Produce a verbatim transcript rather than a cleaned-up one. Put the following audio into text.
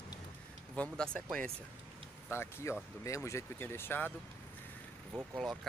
Vamos dar sequência. Tá aqui, ó, do mesmo jeito que eu tinha deixado. Vou colocar.